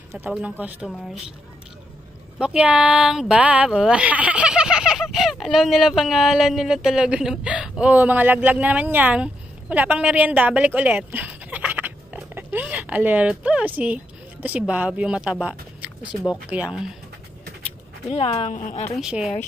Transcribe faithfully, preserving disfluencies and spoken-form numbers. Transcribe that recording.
Tatawag ng customers. Bokyang! Bob! Alam nila pangalan nila talaga naman. Oh, mga laglag na naman yan. Wala pang merienda, balik ulit. Alerto si ito si Bob, yung mataba. Ito si Bokyang. Yun lang ang aking share.